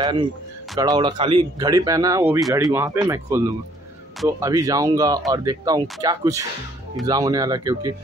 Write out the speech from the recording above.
कड़ा वड़ा खाली घड़ी पहना है, वो भी घड़ी वहाँ पे मैं खोल दूँगा। तो अभी जाऊँगा और देखता हूँ क्या कुछ एग्ज़ाम होने वाला, क्योंकि।